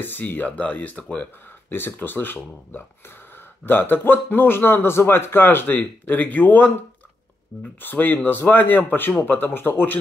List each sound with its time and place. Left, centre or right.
0.0 s a man's voice: left